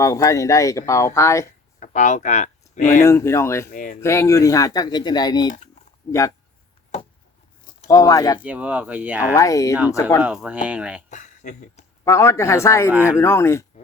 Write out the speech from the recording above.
ປົາພາຍນີ້ໄດ້ກະເປົາພາຍ ກະເປົາກະ ໜ່ວຍໜຶ່ງພີ່ນ້ອງເອີຍ. ແມ່ນ ແພງຢູ່ນີ້ຫາ ຈັກເຮັດຈັ່ງໃດນີ້ ຢາກ ເພາະວ່າຢາກ ຈະບອກກໍຢ່າ ເອົາໄວ້ນ້ອງສາກ່ອນ ເວົ້າພໍແຮງເລີຍ. ປ້າອອດຈະໃຫ້ໃສ່ນີ້ພີ່ນ້ອງນີ້.